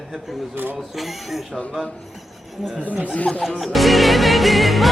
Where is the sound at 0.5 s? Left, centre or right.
Right.